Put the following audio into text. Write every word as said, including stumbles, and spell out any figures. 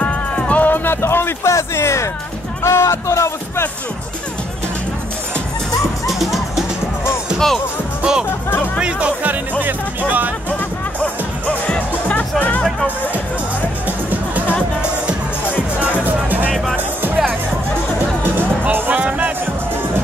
Oh, I'm not the only Flazzy here. Oh, I thought I was special. Oh, oh, oh, please don't cut in the dance for me, God. So the click over here too, right? Who that? Oh, word. Imagine.